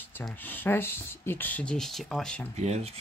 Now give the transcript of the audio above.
6 i 38. 5.